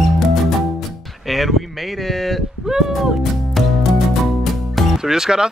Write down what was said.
And we made it. Woo! So we just got off.